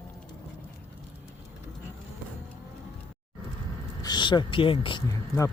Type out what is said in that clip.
Przepięknie.